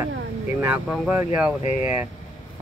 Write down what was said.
Chừng nào con có vô thì.